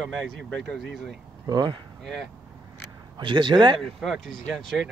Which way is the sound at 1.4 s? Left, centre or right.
Right.